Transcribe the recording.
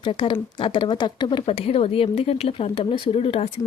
ప్రకారం ఆ తర్వాత అక్టోబర్ 17 ఉదయం 8 గంటల ప్రాంతంలో సూర్యుడు రాశి